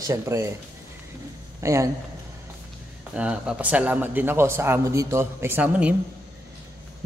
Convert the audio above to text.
Siyempre, ayan, papasalamat din ako sa amo dito kay Samonim.